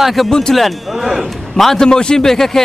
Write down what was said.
Puntland maanta mooshin bay ka.